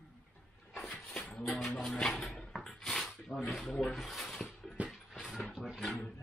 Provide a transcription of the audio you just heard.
I want it on that board. I don't know if I can get it.